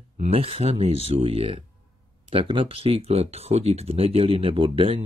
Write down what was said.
Mechanizuje. Tak například chodit v neděli nebo den.